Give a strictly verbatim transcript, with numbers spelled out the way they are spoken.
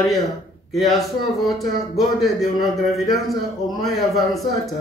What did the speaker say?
Maria, che a sua volta gode di una gravidanza ormai avanzata.